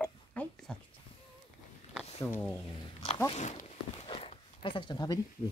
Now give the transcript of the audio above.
はい、さきちゃん。どうぞ。はい、さきちゃん食べる。